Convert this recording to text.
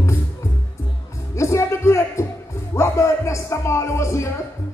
You see the great Robert Nesta Marley was here.